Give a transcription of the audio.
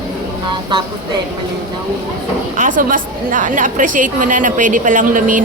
Tapos eh, malinaw. Ah, so mas na-appreciate mo na na pwede palang luminaw.